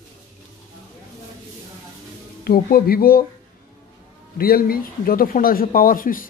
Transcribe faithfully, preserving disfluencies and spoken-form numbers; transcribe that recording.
তো Oppo, Vivo, Realme যত phone আছে, পাওয়ার সুইচ।